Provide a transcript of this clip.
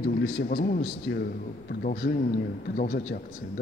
Для себя возможности продолжать акции. Да?